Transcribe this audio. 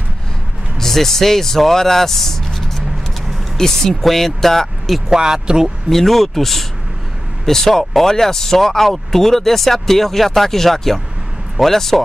16 horas e 54 minutos. Pessoal, olha só a altura desse aterro que já tá aqui, ó. Olha só.